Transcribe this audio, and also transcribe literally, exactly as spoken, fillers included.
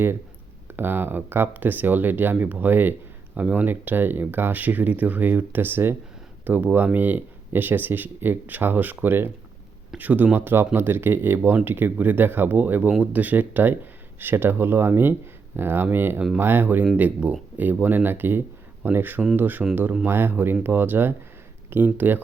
কাঁপতেছে অলরেডি। আমি ভয়ে আমি অনেকটাই গা শিহরিত হয়ে উঠতেছে, তবু আমি এসেছি এক সাহস করে শুধুমাত্র আপনাদেরকে এই বনটিকে ঘুরে দেখাবো এবং উদ্দেশ্য একটাই, সেটা হলো আমি আমি মায়া হরিণ দেখব। এই বনে নাকি অনেক সুন্দর সুন্দর মায়া হরিণ পাওয়া যায়, কিন্তু এখন।